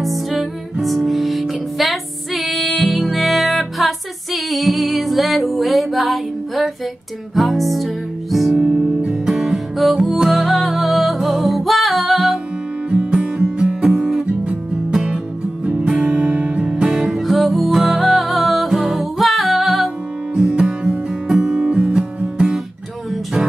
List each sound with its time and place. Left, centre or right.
0.0 s music: centre
8.5 s music: centre
12.9 s music: right
17.2 s music: centre
20.3 s music: centre